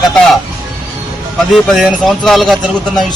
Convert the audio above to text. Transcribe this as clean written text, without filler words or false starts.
గత 10-15 సంవత్సరాలుగా జరుగుతున్న.